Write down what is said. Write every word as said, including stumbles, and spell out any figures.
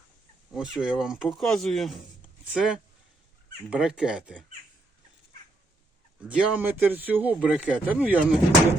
Ось я вам показую. Це брикети. Діаметр цього брикета, ну, я не, не